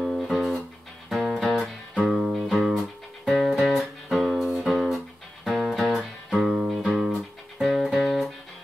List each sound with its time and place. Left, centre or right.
0.0 s music: centre